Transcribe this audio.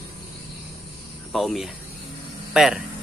Apa Om ya? Per.